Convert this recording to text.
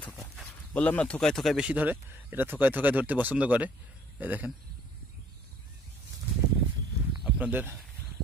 থোকা বললাম না, থোকায় থোকায় বেশি ধরে, এটা থোকায় থোকায় ধরতে পছন্দ করে। এই দেখেন আপনাদের।